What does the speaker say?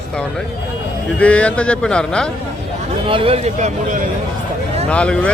వస్తా ఉన్నాయి. ఇది ఎంత చెప్పినారనా? 4000 చెప్పా, 3500. 4000.